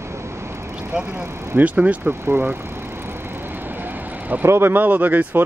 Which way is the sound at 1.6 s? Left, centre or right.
Right.